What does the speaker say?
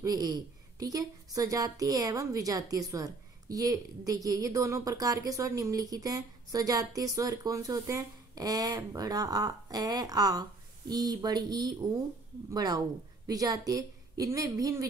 ए। ठीक है, सजातीय एवं विजातीय स्वर, ये देखिए ये दोनों प्रकार के स्वर निम्नलिखित हैं। सजातीय स्वर कौन से होते हैं? ए बड़ा आ, ए आ, ई बड़ी ई, उ बड़ा उ। विजातीय, इनमें भिन्न।